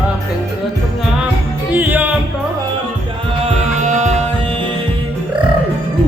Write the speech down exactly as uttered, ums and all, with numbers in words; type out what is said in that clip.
แต่งเถิดคนงามพี่ยอมพร้อมใจ